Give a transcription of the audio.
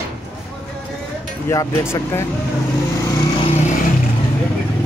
ये आप देख सकते हैं।